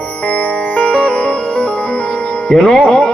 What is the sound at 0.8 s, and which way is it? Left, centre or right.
Music, left.